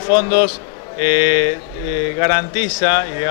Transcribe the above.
Fondos garantiza,